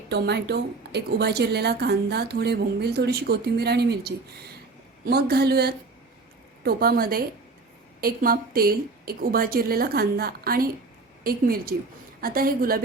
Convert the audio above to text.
Tomato, एक उभा चिरलेला कांदा, थोडे बोंबील, थोडीशी कोथिंबीर आणि मिरची. मग घालूयात टोपामध्ये एक माप तेल, एक उभा चिरलेला कांदा आणि एक मिरची. आता हे गुलाबी.